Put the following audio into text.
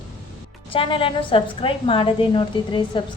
ಚಾನಲನ್ನು ಸಬ್ಸ್ಕ್ರೈಬ್ ಮಾಡದೆ ನೋಡ್ತಿದ್ರೆ.